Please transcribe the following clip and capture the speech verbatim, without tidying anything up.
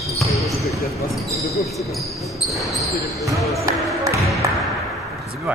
Забивай.